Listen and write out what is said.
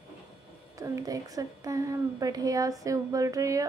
तो हम देख सकते हैं बढ़िया से उबल रही है।